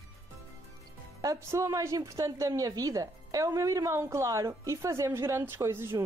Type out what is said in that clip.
A pessoa mais importante da minha vida é o meu irmão, claro, e fazemos grandes coisas juntos.